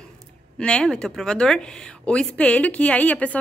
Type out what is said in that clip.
né? Vai ter o provador. O espelho, que aí a pessoa